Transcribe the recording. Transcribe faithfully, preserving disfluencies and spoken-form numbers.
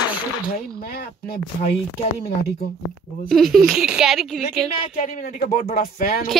तो भाई मैं अपने भाई कैरी मिनाटी को, लेकिन मैं कैरी मिनाटी का बहुत बड़ा फैन हूँ।